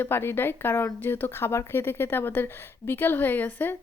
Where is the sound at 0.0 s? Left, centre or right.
Left.